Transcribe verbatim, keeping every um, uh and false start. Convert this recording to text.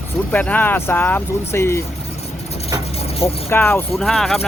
ศูนย์ แปด ห้า สาม ศูนย์ สี่ หก เก้า ศูนย์ ห้า ครับนะ